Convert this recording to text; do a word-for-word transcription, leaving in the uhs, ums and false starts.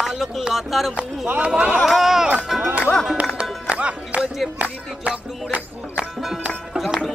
আলোক লতার মূল। কি বলছে? প্রীতি জগডুমুরের ফুল।